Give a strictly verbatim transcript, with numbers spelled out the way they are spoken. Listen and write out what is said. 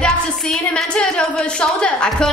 After seeing him entered over his shoulder, I couldn't.